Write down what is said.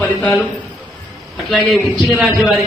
ఫలితాలు, అట్లాగే వృశ్చిక రాశి వారికి.